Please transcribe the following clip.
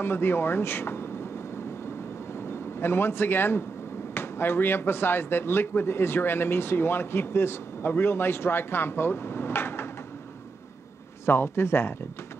Of the orange. And once again, I reemphasize that liquid is your enemy, so you want to keep this a real nice dry compote. Salt is added.